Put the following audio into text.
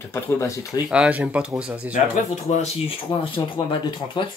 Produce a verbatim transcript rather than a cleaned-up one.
T'as pas trop bah, ces trucs. Ah, j'aime pas trop ça, c'est sûr. Mais après, faut trouver, si je trouve un- si on trouve un bac de trente watts,